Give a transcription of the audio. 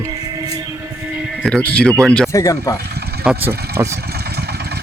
এটা হচ্ছে 0 point. Second pass. আচ্ছা আচ্ছা।